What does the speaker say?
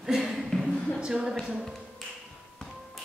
Segunda persona.